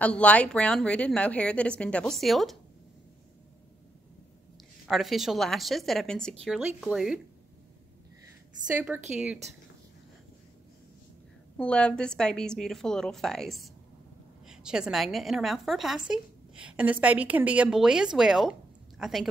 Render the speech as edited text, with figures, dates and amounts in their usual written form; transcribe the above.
A light brown rooted mohair that has been double sealed. Artificial lashes that have been securely glued. Super cute. Love this baby's beautiful little face. She has a magnet in her mouth for a passy. And this baby can be a boy as well. I think